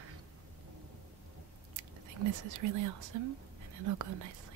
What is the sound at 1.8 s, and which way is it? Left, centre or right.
Speech, right.